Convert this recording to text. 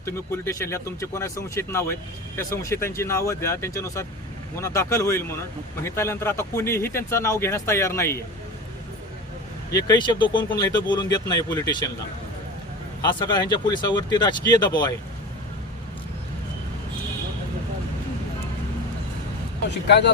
तुम्ही पोलीस स्टेशनला तुमचे कोणा संशयित नाव आहेत, त्या संशयितांची नावं द्या, त्यांच्यानुसार गुन्हा दाखल होईल म्हणून. मग इथं आल्यानंतर आता कोणीही त्यांचं नाव घेण्यास तयार नाही आहे. एकही शब्द कोण कोणाला इथं बोलून देत नाही पोलीस स्टेशनला. हा सगळा ह्यांच्या पोलिसावरती राजकीय दबाव आहे. काय?